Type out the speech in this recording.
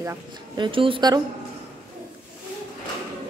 चलो चूज़ करो।